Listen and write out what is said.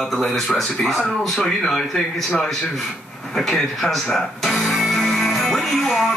The latest recipes. And also, you know, I think it's nice if a kid has that. When you are